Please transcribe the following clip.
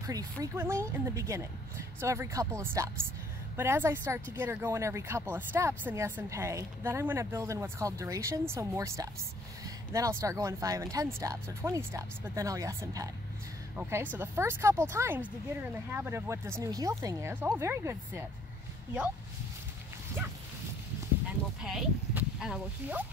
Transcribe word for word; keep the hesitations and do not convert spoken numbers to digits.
Pretty frequently in the beginning, so every couple of steps. But as I start to get her going every couple of steps and yes and pay, then I'm gonna build in what's called duration, so more steps. Then I'll start going five and ten steps or twenty steps, but then I'll yes and pay. Okay, so the first couple times to get her in the habit of what this new heel thing is, oh, very good sit. Heel, yeah. And we'll pay, and I will heel.